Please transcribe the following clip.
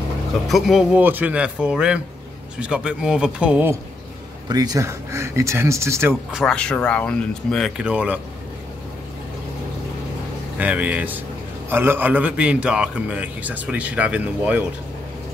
So I've put more water in there for him, so he's got a bit more of a pool, but he tends to still crash around and murk it all up. There he is. I love it being dark and murky, because that's what he should have in the wild.